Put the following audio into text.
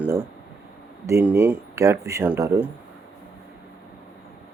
దీన్ని cat fish అంటారు.